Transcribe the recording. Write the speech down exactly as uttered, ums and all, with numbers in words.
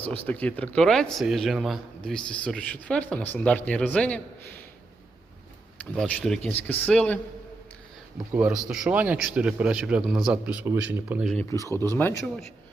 Ось такий тракторець, це є Джинма двісті сорок чотири на стандартній резині. двадцять чотири кінські сили, бокове розташування, чотири передачі вперед назад, плюс повишені, понижені, плюс ходозменшувач.